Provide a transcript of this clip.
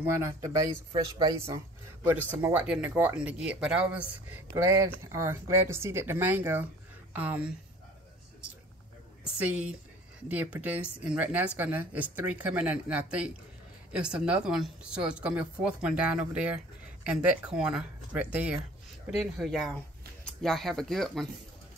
Winter, the basil, fresh basil. But there's some more out there in the garden to get. But I was glad to see that the mango seed did produce. And right now it's three coming, and I think it's another one. So it's gonna be a fourth one down over there in that corner right there. But anyhow, y'all have a good one.